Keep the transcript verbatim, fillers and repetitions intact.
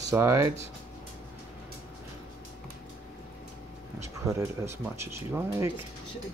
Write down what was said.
Sides. Just put it as much as you like.